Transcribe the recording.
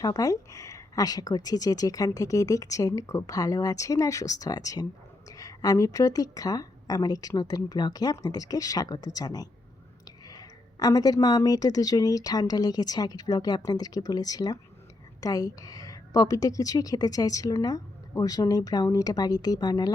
সবাই? আশা করছি যে যেখান থেকেই দেখছেন খুব ভালো আছেন আর সুস্থ আছেন। আমি প্রতীক্ষা, আমার একটি নতুন ব্লগে আপনাদেরকে স্বাগত জানাই। আমাদের মা মেয়ে তো দুজনেই ঠান্ডা লেগেছে, আগের ব্লগে আপনাদেরকে বলেছিলাম। তাই পপি তো কিছুই খেতে চাইছিল না, ওর জন্যই ব্রাউনিটা বাড়িতেই বানালাম।